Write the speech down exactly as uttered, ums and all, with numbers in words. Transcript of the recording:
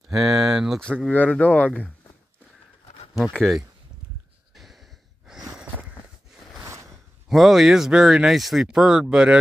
And looks like we got a dog. Okay. Well, he is very nicely furred, but as